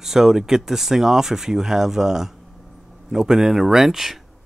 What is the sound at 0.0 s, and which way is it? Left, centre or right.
Speech, centre.